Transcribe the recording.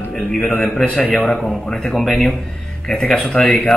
El vivero de empresas y ahora con este convenio, que en este caso está dedicado.